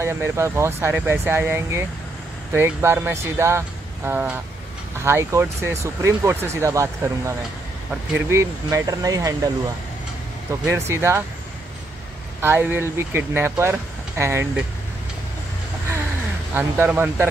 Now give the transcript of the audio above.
जब मेरे पास बहुत सारे पैसे आ जाएंगे तो एक बार मैं सीधा हाई कोर्ट से, सुप्रीम कोर्ट से सीधा बात करूँगा मैं, और फिर भी मैटर नहीं हैंडल हुआ तो फिर सीधा I will be kidnapper and अंतर मंतर।